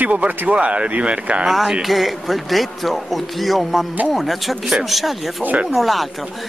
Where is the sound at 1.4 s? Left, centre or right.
Centre.